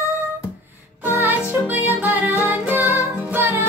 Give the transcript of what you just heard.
5 रुपया 12 आना।